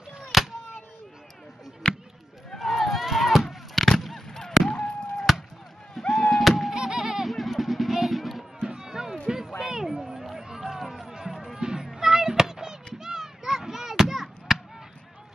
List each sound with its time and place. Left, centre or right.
0.3 s a sound: centre
1.8 s basketball bounce: left
2.6 s a sound: centre
3.7 s honk: centre
5.3 s chop: centre
5.9 s fireworks: centre
6.3 s music: centre
6.7 s vehicle: centre
8.5 s music: right
9.6 s a sound: centre
10.6 s run: centre
11.1 s music: centre
11.6 s children playing: right